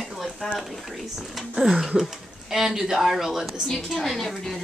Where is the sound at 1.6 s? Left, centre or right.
Centre.